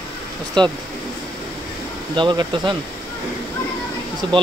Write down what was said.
ওস্তাদ জাবর কাটতেছেন, কিছু।